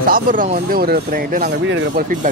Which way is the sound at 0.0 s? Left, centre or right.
Right.